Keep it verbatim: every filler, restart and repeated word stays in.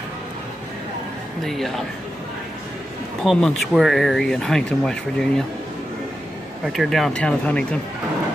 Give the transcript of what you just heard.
The uh, Pullman Square area in Huntington, West Virginia. Right there downtown of Huntington.